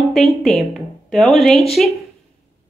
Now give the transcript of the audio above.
Tem tempo. Então, gente,